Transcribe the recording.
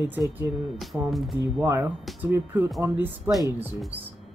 Taken from the wild to be put on display in zoos.